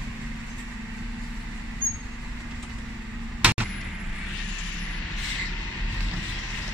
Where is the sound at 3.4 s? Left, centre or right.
Centre.